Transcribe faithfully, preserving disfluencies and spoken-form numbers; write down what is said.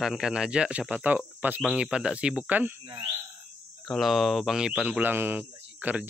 Sarankan aja, siapa tahu pas Bang Ipan tidak sibuk kan. Nah, Kalau Bang Ipan pulang kerja.